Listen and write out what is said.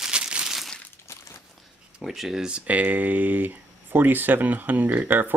Which is a 4700 or